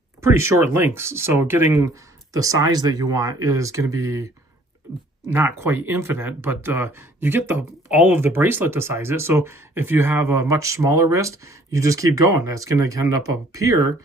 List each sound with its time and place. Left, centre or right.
0.2 s speech: centre
5.3 s speech: centre